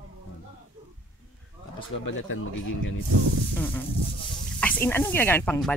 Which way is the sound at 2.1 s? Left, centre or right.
Left.